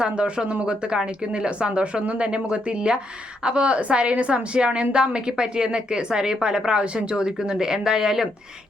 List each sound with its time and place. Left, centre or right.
0.0 s a woman's voice: right